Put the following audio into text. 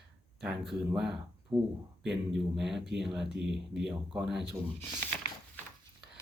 กลางคืนว่า ผู้เป็นอยู่แม้เพียงราตรีเดียวก็น่าชม